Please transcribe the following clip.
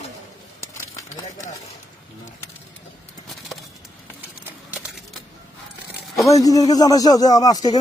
তোমরা ইঞ্জিনিয়ারকে জানাইছো যে আমি আজকে?